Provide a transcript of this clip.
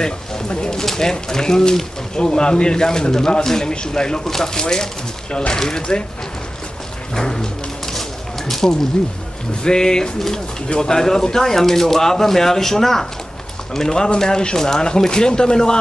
כן, אני שוב מעביר גם את הדבר הזה למי שאולי לא כל כך רואה, אפשר להעביר את זה. איפה עמודים? וגבירותיי ורבותיי, המנורה במאה הראשונה. המנורה במאה הראשונה, אנחנו מכירים את המנורה.